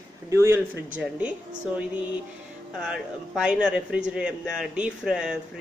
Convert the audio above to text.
Dual fridge అండి. So ఇది పైన డీప్.